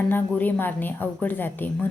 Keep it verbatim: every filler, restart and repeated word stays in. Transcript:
त्यांना गुरे मारणे अवघड जाते. म्हणून.